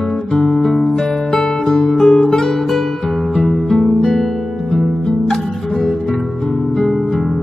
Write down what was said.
(no speech)